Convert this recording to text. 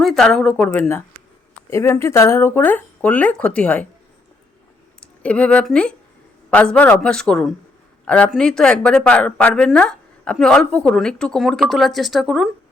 তাড়াহুড়ো করবেন না। এই ব্যায়ামটি তাড়াহুড়ো করে করলে ক্ষতি হয়। এভাবে আপনি 5 বার অভ্যাস করুন। আর আপনি তো একবারে পারবেন না, আপনি অল্প করুন, একটু কোমরকে তোলার চেষ্টা করুন।